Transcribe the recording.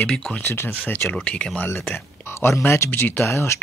ये भी कोइंसिडेंस है, चलो ठीक है मान लेते हैं। और मैच भी जीता है।